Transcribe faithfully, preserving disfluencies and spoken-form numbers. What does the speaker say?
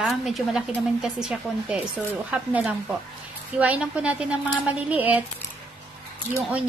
Medyo malaki naman kasi siya konti. So, half na lang po. Hiwain lang po natin ng mga maliliit yung onion.